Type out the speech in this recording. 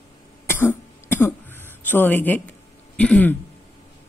So we get.